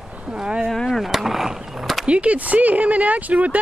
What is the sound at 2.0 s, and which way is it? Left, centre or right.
Speech, right.